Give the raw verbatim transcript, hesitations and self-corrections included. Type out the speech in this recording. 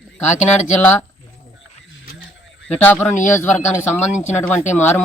కాకినాడ జిల్లా పిఠాపురం నియోజకవర్గానికి సంబంధించినటువంటి మారు.